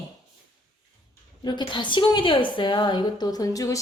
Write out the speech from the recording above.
이렇게 다 시공이 되어 있어요. 이것도 돈 주고.